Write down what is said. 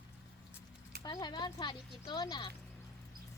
ป้าไทยบ้านขาดอีกกี่ต้นอ่ะ?